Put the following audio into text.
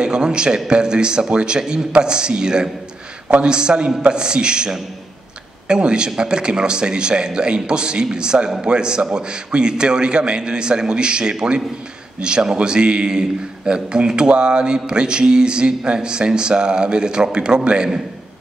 Non c'è perdere il sapore, c'è impazzire. Quando il sale impazzisce. E uno dice, ma perché me lo stai dicendo? È impossibile, il sale non può avere il sapore. Quindi teoricamente noi saremo discepoli, diciamo così, puntuali, precisi, senza avere troppi problemi.